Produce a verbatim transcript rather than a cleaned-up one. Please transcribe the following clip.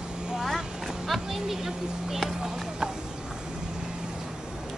What? I'm going to have to stand all the way.